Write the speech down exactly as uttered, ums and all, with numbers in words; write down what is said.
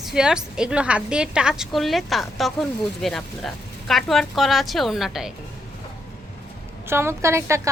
Viewers, এগুলো হাত দিয়ে টাচ করলে তখন বুঝবেন আপনারা। কাটওয়ার্ক করা আছে ওড়নাটায়, চমৎকার একটা।